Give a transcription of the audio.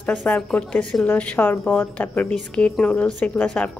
Serve করতেছিল, শরবত, তারপর বিস্কিট, নুডলস এগুলো সার্ভ।